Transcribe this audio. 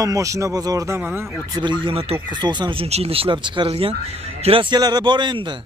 Mashina bozorida mana 3129 93-yilda ishlab chiqarilgan. Kraskalari bor endi.